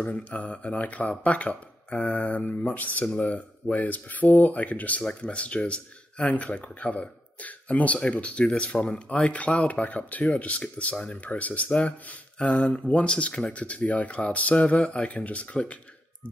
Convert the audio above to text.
From an iCloud backup, and much similar way as before, I can just select the messages and click recover. I'm also able to do this from an iCloud backup too. I just skip the sign-in process there. And once it's connected to the iCloud server, I can just click